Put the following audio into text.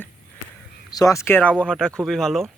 So আজকের আবহাওয়াটা খুবই ভালো।